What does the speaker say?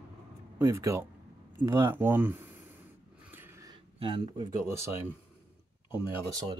We've got that one, and we've got the same on the other side.